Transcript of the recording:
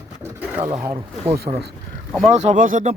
ચાલો, સારું, બહુ સરસ. અમારા સભાસદને.